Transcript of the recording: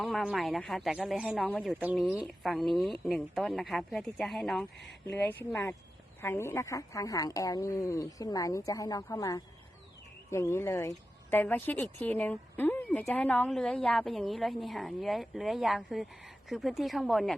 มาใหม่นะคะ แต่ก็เลยให้น้องมาอยู่ตรงนี้ฝั่งนี้หนึ่งต้นนะคะ เพื่อที่จะให้น้องเลื้อยขึ้นมาทางนี้นะคะ ทางหางแอลนี่ขึ้นมานี่จะให้น้องเข้ามา อย่างนี้เลย แต่มาคิดอีกทีนึงเดี๋ยวจะให้น้องเลื้อยยาวไปอย่างนี้เลยนี่ค่ะเลื้อยยาวคือพื้นที่ข้างบนเนี่ย